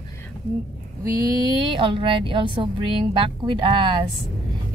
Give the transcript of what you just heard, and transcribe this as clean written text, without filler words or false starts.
We already also bring back with us.